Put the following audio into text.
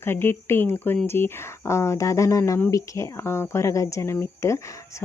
ಕಡೆಟ್ ಎಂಕೊಂಜಿ ದಾದನ ನಂಬಿಕೆ ಕೊರಗಜ್ಜನ ಮಿತ್ತ್. ಸೊ.